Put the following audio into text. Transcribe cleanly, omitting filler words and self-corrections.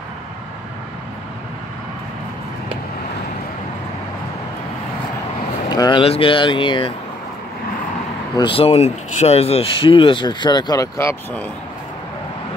All right, let's get out of here. Where someone tries to shoot us or try to call the cops on us.